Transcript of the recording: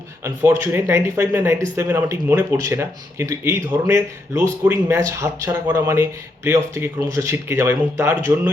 Unfortunate. 95 না 97 আমার ঠিক মনে পড়ছে না, কিন্তু এই ধরনের low scoring match হাতছাড়া করা মানে প্লে অফ থেকে ক্রমশ ছিটকে যাওয়া, এবং তার জন্যই।